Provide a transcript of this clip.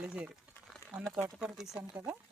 మొన్న తోటకూర తీసాను కదా.